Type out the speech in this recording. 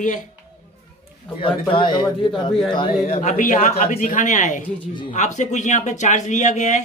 ये? अभी तो आए, दवा दिए तो अभी आए। अभी यहाँ अभी दिखाने आए। जी। आपसे कुछ यहाँ पे चार्ज लिया गया है?